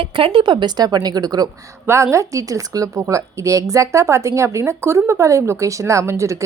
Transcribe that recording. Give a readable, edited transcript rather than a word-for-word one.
கண்டிப்பாக பெஸ்ட்டாக பண்ணி கொடுக்குறோம். வாங்க டீட்டெயில்ஸ்குள்ளே போகலாம். இது எக்ஸாக்டாக பார்த்தீங்க அப்படின்னா குரும்பபாளையம் லொக்கேஷனில் அமைஞ்சிருக்கு.